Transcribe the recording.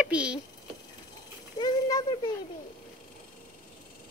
Baby. There's another baby.